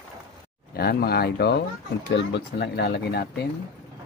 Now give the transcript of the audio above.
Yan mga idol, kung 12 volts na lang ilalagay natin.